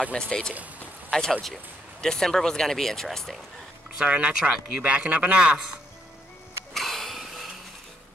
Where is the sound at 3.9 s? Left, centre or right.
Right.